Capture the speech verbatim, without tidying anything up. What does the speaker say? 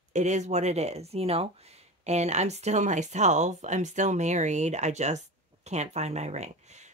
It is what it is, you know? And I'm still myself. I'm still married. I just can't find my ring.